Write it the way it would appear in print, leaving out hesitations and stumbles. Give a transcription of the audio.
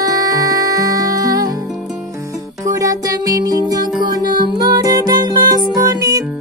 Cúrate, mi niña, con amor del más bonito.